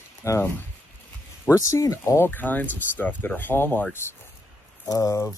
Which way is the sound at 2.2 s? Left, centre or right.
Left.